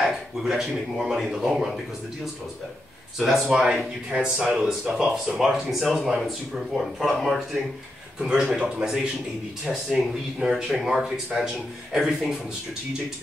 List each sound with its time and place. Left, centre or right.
0.4 s speech: centre
3.2 s speech: centre
8.5 s speech: centre